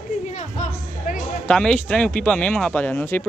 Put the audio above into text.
Tá meio estranho o pipa mesmo, rapaziada. Não sei por.